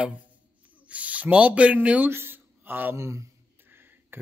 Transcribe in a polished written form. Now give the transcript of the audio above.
Small bit of news, because